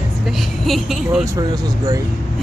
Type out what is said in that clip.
The experience was great.